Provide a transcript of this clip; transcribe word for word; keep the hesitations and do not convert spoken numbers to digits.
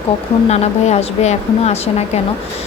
কখন নানা ভাই আসবে, এখনও আসে না কেন।